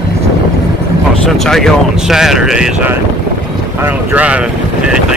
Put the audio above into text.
Well, since I go on Saturdays, I don't drive anything.